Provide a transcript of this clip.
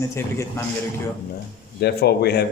Tebrik etmem gerekiyor. Therefore, we have